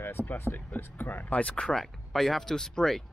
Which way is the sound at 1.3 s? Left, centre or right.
Left.